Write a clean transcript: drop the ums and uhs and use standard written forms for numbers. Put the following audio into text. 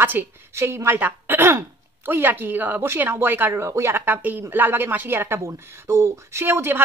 আছে সেই মালটা, ওই আর কি বসিয়ে নাও বয়কার ওই আর একটা এই লালবাগের মাসিরই আর একটা বোন, তো সেও যেভাবে।